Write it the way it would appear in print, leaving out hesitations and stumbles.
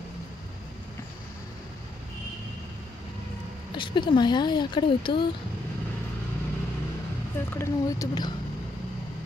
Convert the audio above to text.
ಅಷ್ಟು ಬೇಗ ಮಾಯಾ ಯಾವ ಕಡೆ ಹೋಯ್ತು? ಯಾವ ಕಡೆನೂ ಹೋಯ್ತು ಬಿಡು.